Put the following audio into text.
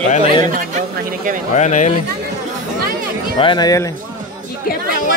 Vayan Nayeli. Vayan Nayeli. Vayan Nayeli. ¿Y qué?